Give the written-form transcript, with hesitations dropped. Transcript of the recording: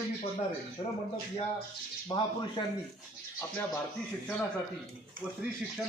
मी पडणार आहे. खरं म्हणलं, या महापुरुषांनी आपल्या भारतीय शिक्षणासाठी व स्त्री शिक्षण.